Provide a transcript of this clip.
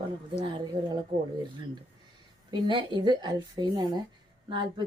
പറഞ്ഞപ്പോൾ ആരെയും ഒരാളെ കോൾ വരുന്നുണ്ട്. പിന്നെ ഇത് അൽഫൈനാണ്.